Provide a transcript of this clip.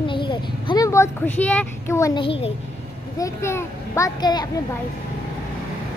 नहीं गई। हमें बहुत खुशी है कि वो नहीं गई। देखते हैं, बात करें अपने भाई से।